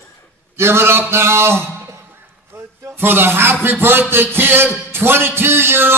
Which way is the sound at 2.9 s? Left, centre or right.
Right.